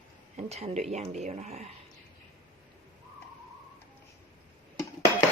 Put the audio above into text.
อัญชันด้วยอย่างเดียวนะคะ